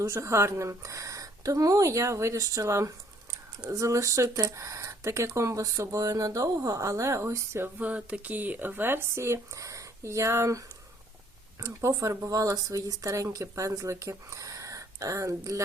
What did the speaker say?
Дуже гарним. Тому я вирішила залишити таке комбо з собою надовго, але ось в такій версії я пофарбувала свої старенькі пензлики для